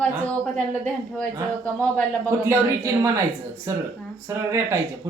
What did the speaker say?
ठेवायचं का त्यांना ध्यान ठेवायचं का मोबाईलला बघा? फुटल्यावर रिटीन म्हणायचं, सरळ सरळ रेटायचं.